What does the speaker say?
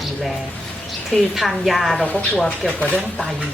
ดูแล คือทานยาเราก็กลัวเกี่ยวกับเรื่องไต